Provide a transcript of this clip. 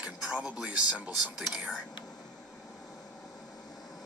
Can probably assemble something here.